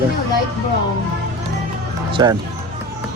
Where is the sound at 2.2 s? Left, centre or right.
Centre.